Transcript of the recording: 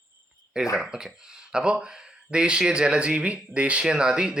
എഴുതണം. ഓക്കെ, അപ്പോൾ ദേശീയ ജലജീവി, ദേശീയ നദി,